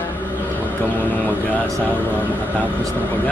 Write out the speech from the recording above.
Huwag ka munang mag-aasawa makatapos ng pag.